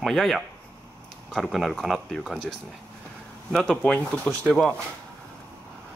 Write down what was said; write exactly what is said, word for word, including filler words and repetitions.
まあ、やや軽くなるかなっていう感じですね。で、あとポイントとしては。